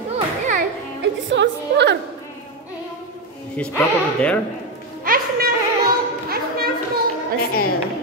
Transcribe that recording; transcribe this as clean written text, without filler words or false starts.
Oh, yeah, I just saw a spark. Is spark over there? I smell smoke. I smell smoke. Uh-oh.